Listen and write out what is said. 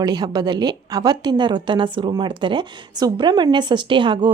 ಹಬ್ಬದಲ್ಲಿ ಅವತ್ತಿಂದ ವ್ರತನ ಶುರು ಮಾಡ್ತಾರೆ. ಸುಬ್ರಹ್ಮಣ್ಯ ಷಷ್ಠಿ ಹಾಗೂ.